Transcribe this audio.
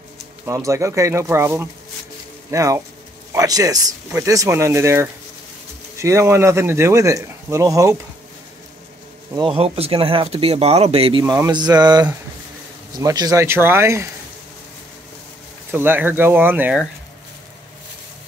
Mom's like, okay, no problem. Now, watch this. Put this one under there. She don't want nothing to do with it. Little Hope. Little Hope is going to have to be a bottle baby. Mom is, as much as I try to let her go on there,